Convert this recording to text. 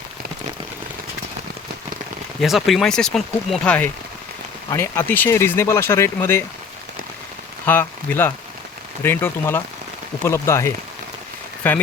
याचा प्रिमायसेस पण खूप मोठा आहे आणि अतिशय रिझनेबल अशा रेटमध्ये हा विला रेंटवर तुम्हाला उपलब्ध आहे. फॅमिली.